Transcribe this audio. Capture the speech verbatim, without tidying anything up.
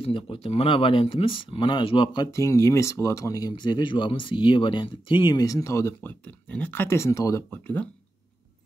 Dep qoyıptı. Mına variantımız mına juwapqa teń emes bolatuǵın eken. Bizde juwabımız E variantı. Teń emesin taw dep qoyıptı. Yaǵnıy qátesin taw dep qoyıptı da.